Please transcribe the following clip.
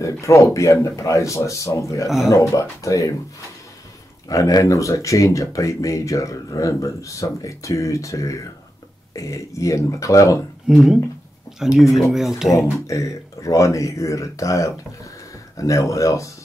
It'd probably be in the prize list somewhere, you know, but and then there was a change of pipe major around about 72 to Ian McClellan. Mm-hmm. I knew Ian well too. From Ronnie, who retired in ill health.